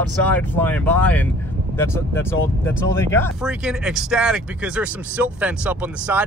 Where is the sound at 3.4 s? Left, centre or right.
Centre.